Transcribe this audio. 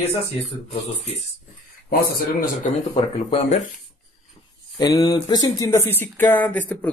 Piezas y estas otras dos piezas. Vamos a hacer un acercamiento para que lo puedan ver. El precio en tienda física de este producto.